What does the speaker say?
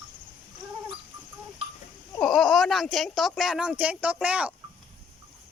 โอ้ โอ้ โอ้ น้องเจ๋งตกแล้ว น้องเจ๋งตกแล้ว